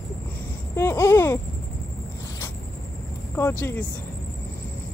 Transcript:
Mm-mm. Oh, jeez.